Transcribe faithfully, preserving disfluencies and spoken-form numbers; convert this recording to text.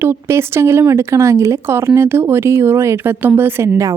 Tooth പേസ്റ്റെങ്കിലും എടുക്കണമെങ്കിൽ കുറഞ്ഞത് ഒരു യൂറോ എഴുപത്തൊമ്പത് സെൻറ്റ് ആവും.